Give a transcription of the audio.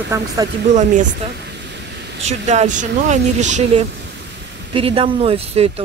Там, кстати, было место чуть дальше, но они решили передо мной все это.